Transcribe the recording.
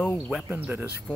No weapon that is